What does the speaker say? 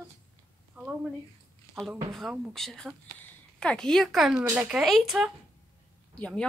Hallo meneer. Hallo mevrouw, moet ik zeggen. Kijk, hier kunnen we lekker eten. Yum yum.